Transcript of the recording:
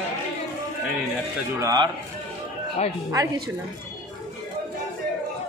এই নিন একটা জোড়া। আর কিছু না।